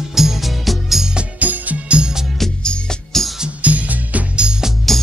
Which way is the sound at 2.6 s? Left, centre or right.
Left.